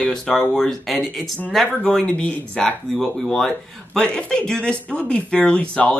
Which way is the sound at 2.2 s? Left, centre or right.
Left.